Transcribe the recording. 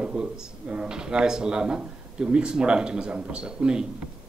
राय सल्लाहमा त्यो मिक्स मोडालिटीमा जानुपर्छ। कुनै।